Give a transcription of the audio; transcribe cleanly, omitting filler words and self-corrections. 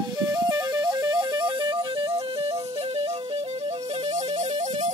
(no speech)